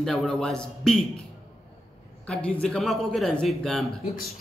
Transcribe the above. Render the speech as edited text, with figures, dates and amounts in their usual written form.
Ndawula was big. Kati nze kamwakwogera, nze egamba.